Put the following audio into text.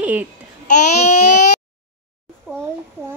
8. 8. 4, 1.